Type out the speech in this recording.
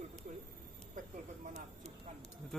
Betul-betul menakjubkan.